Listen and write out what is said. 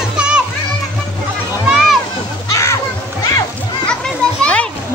Ay!